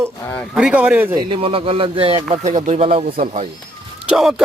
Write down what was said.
Recovery হয়ে যায়। Daily মনে করলেন যে একবার থেকে দুই বেলাও গোসল হয়। চমৎকার।